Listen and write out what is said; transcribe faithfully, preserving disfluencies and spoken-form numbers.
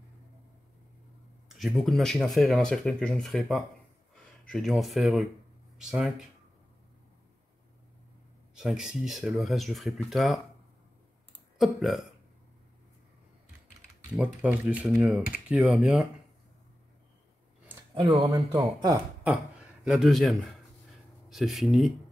J'ai beaucoup de machines à faire, il y en a certaines que je ne ferai pas. Je vais dû en faire cinq, cinq, six, et le reste je ferai plus tard. Hop là. Mot de passe du Seigneur qui va bien. Alors en même temps, ah, ah, la deuxième, c'est fini.